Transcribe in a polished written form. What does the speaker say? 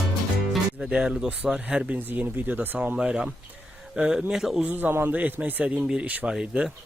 Və dəyərli dostlar, hər birinizi yeni videoda salamlayıram. Ümumiyyətlə uzun zamandır etmək istədiyim bir iş var idi.